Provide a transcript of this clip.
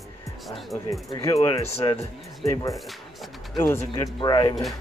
Okay, forget what I said. It was a good bribe.